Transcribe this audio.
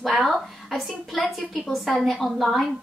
Well. I've seen plenty of people selling it online.